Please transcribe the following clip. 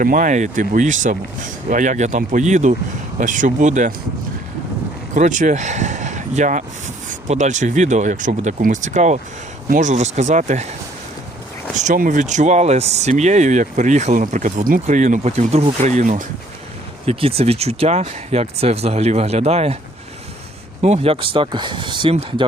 Тримає, і ти боїшся, а як я там поїду, а що буде. Коротше, я в подальших відео, якщо буде комусь цікаво, можу розказати, що ми відчували з сім'єю, як переїхали, наприклад, в одну країну, потім в другу країну, які це відчуття, як це взагалі виглядає. Ну, якось так. Всім дякую.